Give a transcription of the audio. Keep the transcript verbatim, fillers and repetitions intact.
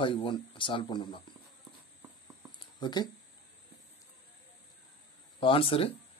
Five one solve பண்ணோம்னா. Okay, இப்போ answer.